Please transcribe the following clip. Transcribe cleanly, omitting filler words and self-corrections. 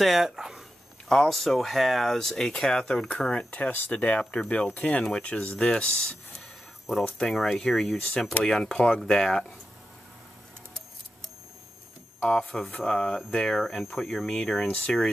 Set also has a cathode current test adapter built in, which is this little thing right here. You simply unplug that off of there and put your meter in series.